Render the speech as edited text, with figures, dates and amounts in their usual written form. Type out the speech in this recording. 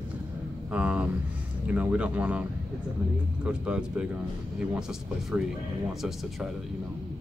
You know, we don't want to. I mean, Coach Bud's big on, he wants us to play free. He wants us to try to, you know,